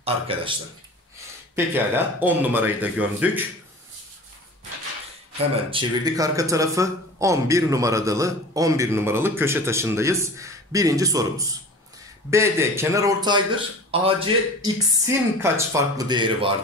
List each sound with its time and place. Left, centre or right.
0.0 s speech: centre
1.5 s speech: centre
5.7 s speech: centre